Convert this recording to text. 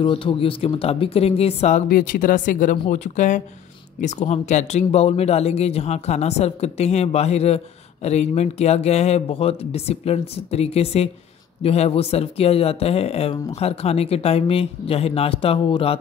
ज़रूरत होगी उसके मुताबिक करेंगे। साग भी अच्छी तरह से गर्म हो चुका है। इसको हम कैटरिंग बाउल में डालेंगे जहां खाना सर्व करते हैं। बाहर अरेंजमेंट किया गया है, बहुत डिसिप्लिन तरीके से जो है वो सर्व किया जाता है हर खाने के टाइम में, चाहे नाश्ता हो, रात।